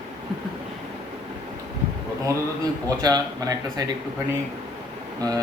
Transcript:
প্রথমত তো তুমি পচা, মানে একটা সাইড একটুখানি।